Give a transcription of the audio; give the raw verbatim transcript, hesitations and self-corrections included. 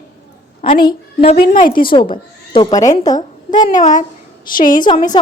आणि नवीन माहितीसोबत. तोपर्यंत धन्यवाद. श्री स्वामी.